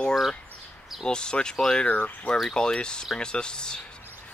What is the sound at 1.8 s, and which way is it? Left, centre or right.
Speech, left.